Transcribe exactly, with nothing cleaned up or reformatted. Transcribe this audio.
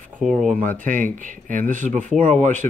coral in my tank, and this is before I watched the